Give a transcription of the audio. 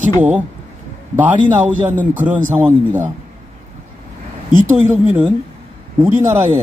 막히고 말이 나오지 않는 그런 상황입니다. 이토 히로부미는 우리나라의